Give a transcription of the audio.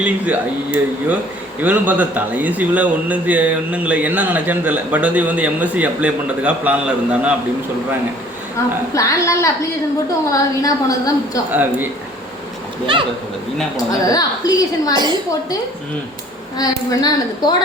Feelings. ஐயோ, இவனும் பார்த்தா தலையும் சிவில ஒன்றும் ஒன்றுங்கள, என்ன நினச்சான்னு தெரியல. பட் வந்து இவன் வந்து எம்எஸ்சி அப்ளை பண்ணுறதுக்காக பிளானில் இருந்தானா அப்படின்னு சொல்கிறாங்க. பிளான்லாம் இல்லை, அப்ளிகேஷன் போட்டு உங்களால் வீணா போனது தான் மிச்சம். அப்படியெல்லாம் பேசக்கூடாது, வீணாக போனது. அதாவது அப்ளிகேஷன் வாங்கி போட்டு என்ன ஆனது போட.